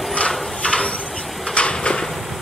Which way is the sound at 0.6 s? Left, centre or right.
Left.